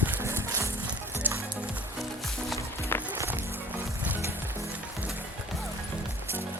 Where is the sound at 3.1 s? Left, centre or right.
Right.